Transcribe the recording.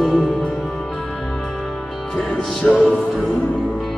Can show through.